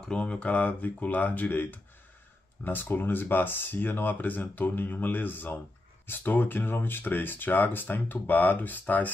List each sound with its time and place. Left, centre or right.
0.0 s speech: centre; by 9.1 s left